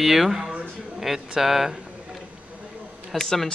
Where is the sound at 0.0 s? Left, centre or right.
Centre.